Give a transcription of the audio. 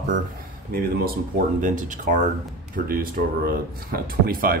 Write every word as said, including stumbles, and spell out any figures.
Maybe the most important vintage card produced over a twenty-five.